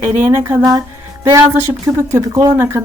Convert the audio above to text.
Eriyene kadar, beyazlaşıp köpük köpük olana kadar.